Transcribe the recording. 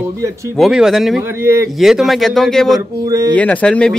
वो भी अच्छी, वो भी वजन में भी। ये तो मैं कहता हूँ कि वो ये नस्ल में भी।